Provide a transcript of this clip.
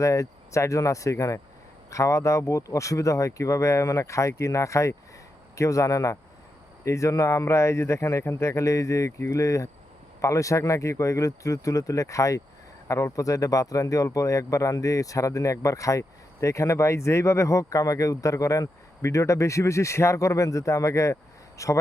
চারজন আছে এখানে। খাওয়া দাওয়া বহুত অসুবিধা হয়, কীভাবে মানে খায় কি না খায় কেউ জানে না। এই জন্য আমরা এই যে দেখেন এখান থেকে খালি এই যে কীগুলি পালং শাক না কি কয়, এগুলো তুলে তুলে তুলে খাই। আর অল্প চাইলে ভাত রান্ধি, অল্প একবার রান্ধি, সারাদিনে একবার খাই। তো এখানে ভাই যেইভাবে হোক আমাকে উদ্ধার করেন, ভিডিওটা বেশি বেশি শেয়ার করবেন যাতে আমাকে সবাই।